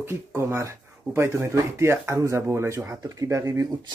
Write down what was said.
কি ক'ম আৰু, উপায়তো নাই। তো এতিয়া আৰু যাব ওলাইছোঁ, হাতত কিবা কিবি উঠছে।